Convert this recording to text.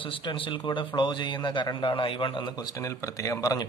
റെസിസ്റ്റൻസിൽ കൂടെ ഫ്ലോ ചെയ്യുന്ന കറണ്ടാണ് I1 എന്ന് ക്വസ്റ്റ്യനിൽ പ്രത്യേകം പറഞ്ഞു.